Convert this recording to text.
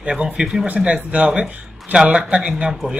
এবং 15% ট্যাক্স দিতে হবে 4 লাখ টাকা ইনকাম করলে।